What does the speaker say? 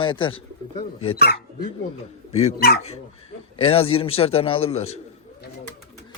Yeter. Yeter mi? Yeter. Büyük mü onlar? Büyük büyük. En az 20'şer tane alırlar.